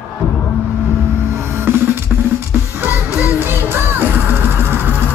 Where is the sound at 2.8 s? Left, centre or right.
Right.